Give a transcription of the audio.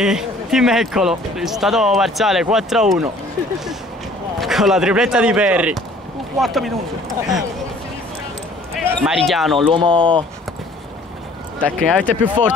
Team Eccolo, risultato parziale 4-1 con la tripletta di Perri. 4 minuti. Marigliano, l'uomo tecnicamente più forte.